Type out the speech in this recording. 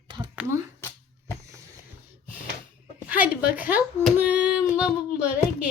Tatlı. Hadi bakalım lavabolara.